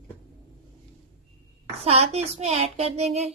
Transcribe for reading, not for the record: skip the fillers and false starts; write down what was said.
साथ ही इसमें ऐड कर देंगे।